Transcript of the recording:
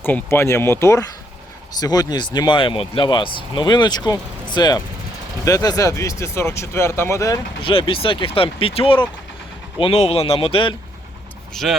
Компанія Мотор. Сьогодні знімаємо для вас новиночку. Це ДТЗ 244 модель, вже без всяких там п'ятерок, оновлена модель. Вже